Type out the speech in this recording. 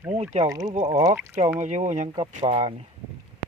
งูเจ้าคือบ่ออก เจ้ามาอยู่หยังกับปลานี่